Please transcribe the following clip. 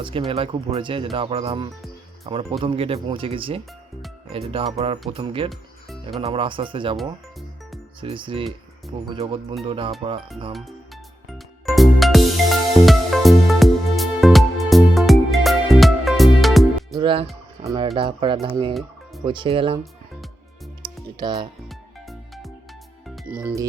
আজকে মেলায় খুব ভরেছে, যেটা ডাহাপাড়া ধাম আমরা প্রথম গেটে পৌঁছে গেছি। এটা ডাহাপাড়ার প্রথম গেট। এখন আমরা আস্তে আস্তে যাব শ্রী শ্রী প্রভু জগৎবন্ধু ডাহাপাড়া ধাম। বন্ধুরা, আমরা ডাহাপাড়া ধামে পৌঁছে গেলাম। এটা মন্দির।